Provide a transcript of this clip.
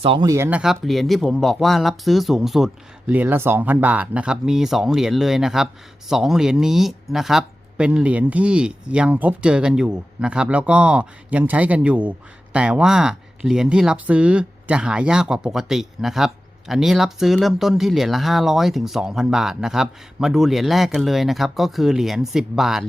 2 เหรียญนะครับ เหรียญที่ผมบอกว่ารับซื้อสูงสุดเหรียญละ 2,000 บาทนะครับ มี 2 เหรียญเลยนะครับ 2 เหรียญนี้นะครับ เป็นเหรียญที่ยังพบเจอกันอยู่นะครับ แล้วก็ยังใช้กันอยู่ แต่ว่าเหรียญที่รับซื้อจะหายากกว่าปกตินะครับ อันนี้รับซื้อเริ่มต้นที่เหรียญละ 500 ถึง 2,000 บาทนะครับ มาดูเหรียญแรกกันเลยนะครับ ก็คือเหรียญ10 บาท